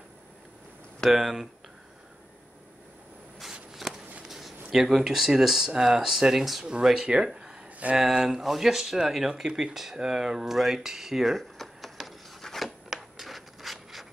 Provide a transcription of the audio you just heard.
Then you're going to see this settings right here, and I'll just keep it right here.